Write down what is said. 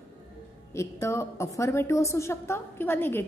एक तर अफर्मेटिव्ह असू शकतं किंवा निगेटिव्ह.